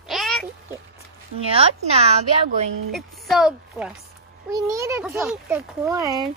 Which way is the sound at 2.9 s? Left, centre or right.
Centre.